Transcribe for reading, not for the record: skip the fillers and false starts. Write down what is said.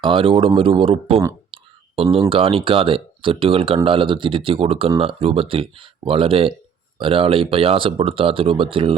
ആരോടും ഒരു വെറുപ്പും ഒന്നും കാണിക്കാതെ തെറ്റുകൾ കണ്ടാൽ അത് തിരുത്തി കൊടുക്കുന്ന രൂപത്തിൽ, വളരെ ഒരാളെ പ്രയാസപ്പെടുത്താത്ത രൂപത്തിലുള്ള.